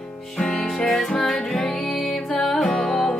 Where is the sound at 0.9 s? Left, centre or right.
Centre.